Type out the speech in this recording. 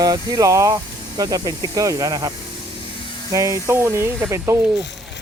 ที่ล้อก็จะเป็นสติ๊กเกอร์อยู่แล้วนะครับ ในตู้นี้จะเป็นตู้